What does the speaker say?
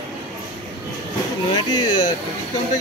Naihati ticket counter.